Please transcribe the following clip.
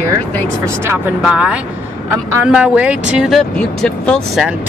Here, thanks for stopping by. I'm on my way to the beautiful Santa.